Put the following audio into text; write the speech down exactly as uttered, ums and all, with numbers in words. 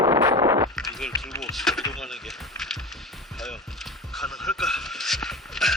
이걸 들고 이동하는 게 과연 가능할까?